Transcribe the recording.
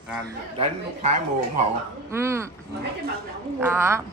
À, đến Út Thái mua ủng hộ. Ừ. Đó.